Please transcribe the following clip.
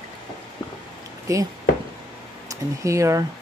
Okay, and here.